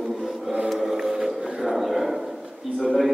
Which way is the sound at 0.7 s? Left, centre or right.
Centre.